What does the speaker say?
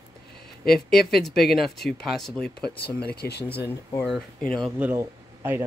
If it's big enough to possibly put some medications in, or, you know, a little item.